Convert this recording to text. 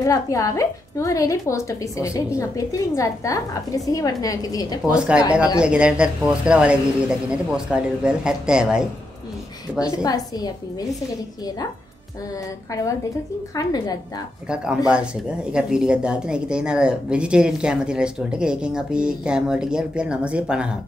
අපි ආවේ Nuwara Eliya post office එකට. ඉතින් අපි එතනින් ගත්තා අපිට සිහි වටිනා විදිහට පෝස්ට් කාඩ් එක. අපි ගෙදරටත් පෝස්ට් කරලා ඔයාලා වීඩියෝ දකින්න ඇති. පෝස්ට් කාඩ් එක රුපියල් 70යි. ඊට පස්සේ අපි වෙනසකට කියලා කඩවල් දෙකකින් කන්න ගත්තා. එකක් අම්බාල්ස් එක. ඒකත් වීඩියෝ එකක් දාලා තියෙනවා. ඒකේ තියෙන අර වෙජිටේරියන් කෑම තියෙන රෙස්ටෝරන්ට් එක. ඒකෙන් අපි කෑම වලට ගියා රුපියල් 950ක්.